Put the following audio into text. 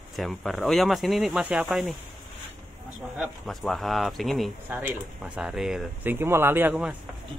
Jumper. Oh ya Mas, ini Mas siapa ini? Mas Wahab. Mas Wahab. Sing ini? Saril. Mas Aril. Sing ki mau lali aku, Mas.